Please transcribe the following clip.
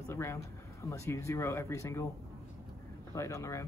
The RAM, unless you zero every single byte on the RAM.